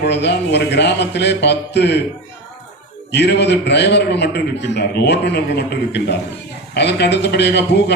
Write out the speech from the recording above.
பொழுதுதான் ஒரு கிராமத்திலே 10-20 டிரைவர்கள் மட்டும் இருக்கின்றார்கள், ஓட்டுநர்கள் மட்டும் இருக்கின்றார்கள். அதற்கு அடுத்தபடியாக பூ.